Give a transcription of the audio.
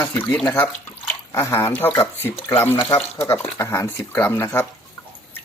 50 ลิตรนะครับ อาหารเท่ากับ 10 กรัมนะครับ เท่ากับอาหาร 10 กรัมนะครับ